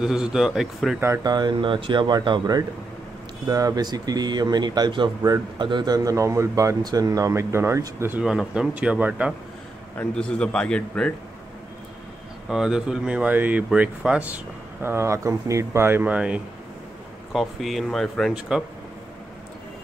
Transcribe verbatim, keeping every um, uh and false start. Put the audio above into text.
This is the egg frittata in uh, ciabatta bread. There are basically uh, many types of bread other than the normal buns in uh, McDonald's. This is one of them, ciabatta, and this is the baguette bread. Uh, this will be my breakfast, uh, accompanied by my coffee in my French cup.